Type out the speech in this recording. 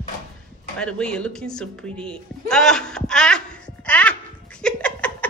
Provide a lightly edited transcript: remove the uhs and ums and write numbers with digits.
By the way, you're looking so pretty.